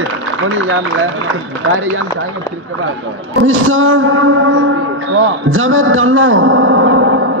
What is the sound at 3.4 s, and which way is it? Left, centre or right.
A man's voice, right.